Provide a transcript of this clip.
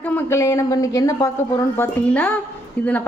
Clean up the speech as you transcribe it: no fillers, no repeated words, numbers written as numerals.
வணக்கம் மக்களே, நம்ம இன்றைக்கி என்ன பார்க்க போகிறோம்னு பார்த்தீங்கன்னா, இது நான்.